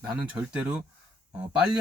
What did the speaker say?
나는 절대로 빨리.